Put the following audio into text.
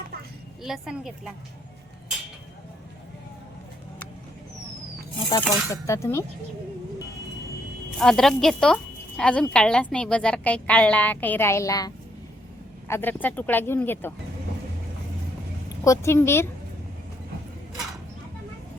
लसण घेतला. हे का पाहू शकता तुम्ही. अद्रक घेतो, अजून काढलाच नाही बाजार, काही काढला काही राहिला. अद्रकचा तुकडा घेऊन घेतो. कोथिंबीर.